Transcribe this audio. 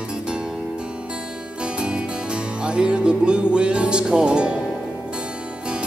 I hear the blue winds call.